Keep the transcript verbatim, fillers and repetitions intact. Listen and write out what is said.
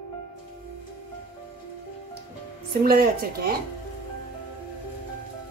சிம்மில் தான் வச்சுருக்கேன்.